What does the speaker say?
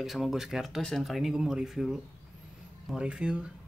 Sama gue Skertos, dan kali ini gue mau review.